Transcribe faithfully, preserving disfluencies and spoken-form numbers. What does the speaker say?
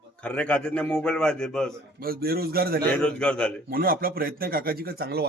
खर्रे खाते नाही, मोबाईल पाहते बस. बस, बेरोजगार झाले. बेरोजगार झाले. म्हणून आपला प्रयत्न आहे काकाजी का चांगलं.